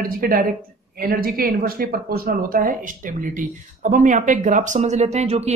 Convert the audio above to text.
Energy के inversely proportional होता है स्टेबिलिटी। अब हम यहाँ पे एक ग्राफ समझ लेते हैं जो कि।